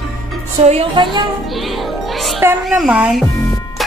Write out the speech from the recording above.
So, yung kanyang stem naman,